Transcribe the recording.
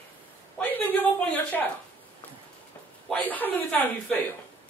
Why you didn't give up on your child? Why? How many times you fail?